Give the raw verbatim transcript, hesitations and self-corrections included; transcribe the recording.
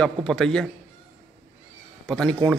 आपको पता ही है, पता नहीं कौन।